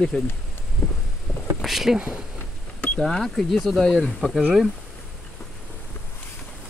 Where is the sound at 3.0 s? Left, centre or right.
Centre.